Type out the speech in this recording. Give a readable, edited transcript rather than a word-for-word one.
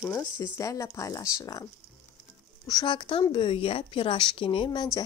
Sizlərlə paylaşıram. Uşaqdan böyüyə pirajkini məncə.